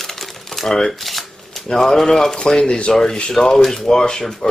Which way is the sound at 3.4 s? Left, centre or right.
Centre.